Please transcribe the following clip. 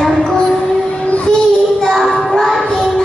يكن في صخرة.